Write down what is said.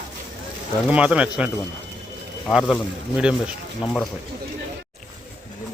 రంగు మాత్రం ఎక్సలెంట్గా ఉంది. ఆరుదల ఉంది. Medium best number 5.